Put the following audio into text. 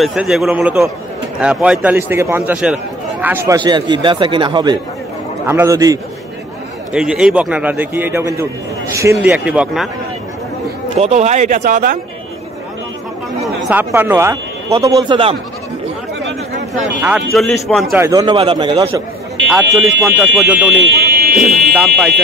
রয়েছে যেগুলো মূলত 45 থেকে 50-এর আশপাশে আর কি বেচা কিনা হবে। আমরা যদি এই যে এই বকনাটা দেখি, এটাও কিন্তু সিন্ধি একটি বকনা। কত ভাই এটা চাওয়া দাম? 56। কত বলছে দাম? 48-50। ধন্যবাদ আপনাকে। দর্শক 48-50 পর্যন্ত উনি দাম পাইছেন।